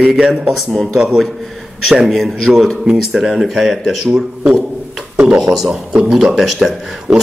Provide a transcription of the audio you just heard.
Régen azt mondta, hogy Semjén Zsolt miniszterelnök helyettes úr ott odahaza, ott Budapesten.